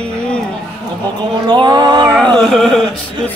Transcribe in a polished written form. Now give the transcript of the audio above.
Como no.